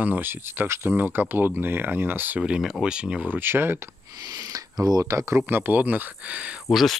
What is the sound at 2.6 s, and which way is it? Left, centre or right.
Speech, centre.